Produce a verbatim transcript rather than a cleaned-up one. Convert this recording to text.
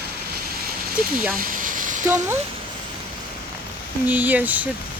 Тільки я. Тому ні, є ще.